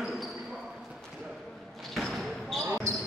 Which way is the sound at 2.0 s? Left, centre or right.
Centre.